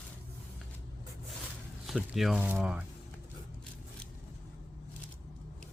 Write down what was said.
สุดยอด